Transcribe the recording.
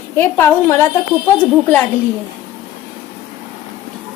हे पाहून मला तर खूपच भूक लागली आहे.